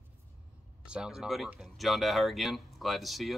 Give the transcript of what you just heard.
Sounds not working. John Dowhower again. Glad to see you.